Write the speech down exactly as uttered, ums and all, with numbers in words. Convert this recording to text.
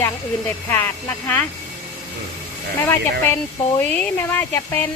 อย่างอื่นเด็ดขาดนะคะ อืมอ่า ไม่ว่าจะเป็นปุ๋ยไม่ว่าจะเป็น